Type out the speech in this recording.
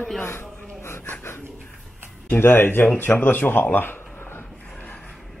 现在已经全部都修好了。